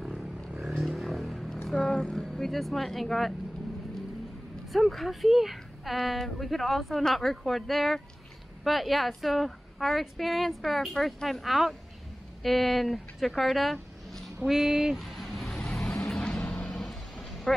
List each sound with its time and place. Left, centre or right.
0.2 s vehicle: right
0.7 s a sound: centre
1.7 s speech: centre
4.7 s a woman's voice: centre
14.5 s speech: centre
15.0 s music: centre
15.7 s vehicle: centre